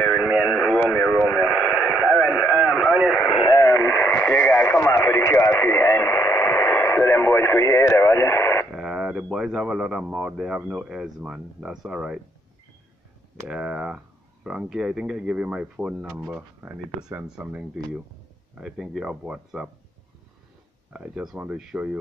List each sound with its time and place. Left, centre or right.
0.1 s radio: centre
3.1 s radio: centre
3.5 s radio: left
8.7 s speech: centre
13.5 s speech: centre
18.5 s speech: centre
20.9 s speech: centre